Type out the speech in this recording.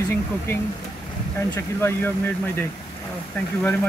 Amazing cooking, and Shakeel bhai, you have made my day. Thank you very much.